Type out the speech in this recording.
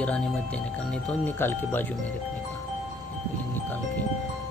गिराने मत देने का, नहीं तो निकाल के बाजू में रखने का। ये निकाल के।